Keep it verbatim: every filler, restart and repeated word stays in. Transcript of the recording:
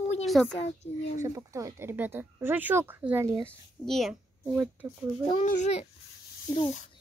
Стоп. Всякие. Стоп, а кто это, ребята? Жучок залез. Где? Вот такой вот. Да он уже дух.